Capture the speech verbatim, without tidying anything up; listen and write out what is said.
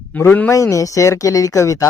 मृण्मयीने share केलेली कविता.